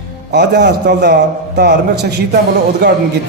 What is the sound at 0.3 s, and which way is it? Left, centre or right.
A man's voice, right.